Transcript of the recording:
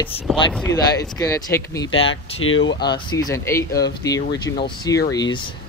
It's likely that it's going to take me back to season 8 of the original series.